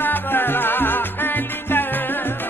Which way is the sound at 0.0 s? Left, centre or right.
Left.